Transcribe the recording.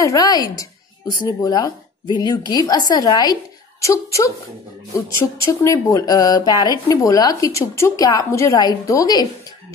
Ride? उसने बोला, will you give us a ride? Chuk Chuk. छुक छुक ने बोल, पैरेट ने बोला कि छुक छुक, क्या आप मुझे राइड दोगे?